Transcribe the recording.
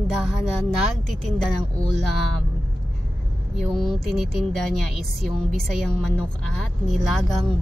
Tindahan na nagtitinda ng ulam. Yung tinitinda niya is yung bisayang manok at nilagang.